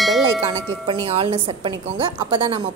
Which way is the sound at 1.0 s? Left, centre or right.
Right.